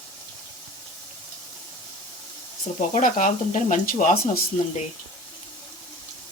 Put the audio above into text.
అసలు పకోడా కాలుతుంటేనే మంచి వాసన వస్తుందండి.